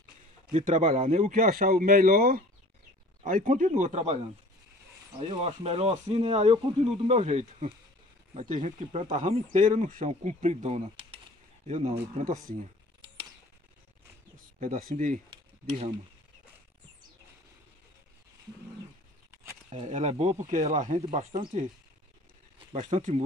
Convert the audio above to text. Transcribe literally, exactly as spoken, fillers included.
de trabalhar, né? O que achar o melhor, aí continua trabalhando. Aí eu acho melhor assim, né? Aí eu continuo do meu jeito. Mas tem gente que planta a rama inteira no chão, compridona. Eu não, eu planto assim, ó. Esse pedacinho de, de rama. É, ela é boa porque ela rende bastante, bastante muda.